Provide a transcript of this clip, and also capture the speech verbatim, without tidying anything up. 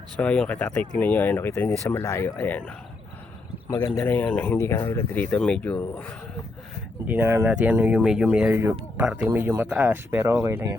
So ayun kay tatay, tingnan nyo, ayun, nakita niyo sa malayo, ayan. Maganda na yun, ano, hindi ka tulad rito, medyo hindi na nga natin ano yung medyo medyo parte medyo mataas, pero okay lang yan.